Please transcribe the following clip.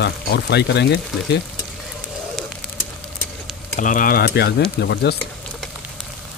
और फ्राई करेंगे। देखिए कलर आ रहा है प्याज में ज़बरदस्त।